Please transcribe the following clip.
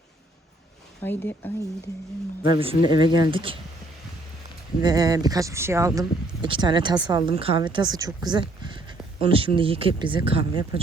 Haydi haydi. Biz şimdi eve geldik. Ve birkaç bir şey aldım. İki tane tas aldım. Kahve tası çok güzel. Onu şimdi yıkayıp bize kahve yapacağım.